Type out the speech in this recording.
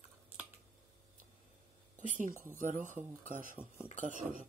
Вкусненькую гороховую кашу. Вот каша уже.